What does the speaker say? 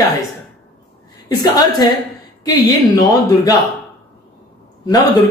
क्या है इसका? इसका अर्थ है कि ये नौ दुर्गा।